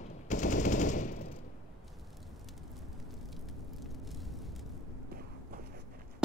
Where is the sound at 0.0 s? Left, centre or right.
Left.